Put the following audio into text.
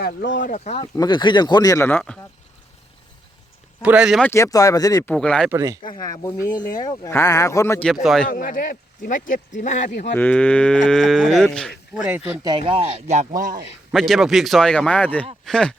รอนะครับ มันก็คือจังคนเฮ็ดล่ะเนาะ ผู้ใดสิมาเก็บซอยบัดนี้ปลูกหลายปานนี้ ก็หาบ่มีแล้วก็ หาคนมาเก็บซอย มาเด้อสิมาเก็บสิมาหาพี่ฮอด เออ ผู้ใดสนใจก็อยากมา มาเก็บบักพริกซอยก็มาติ